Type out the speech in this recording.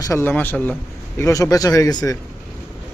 মাশাল্লাহ মাশাল্লাহ, এগুলো সব বেচা হয়ে গেছে।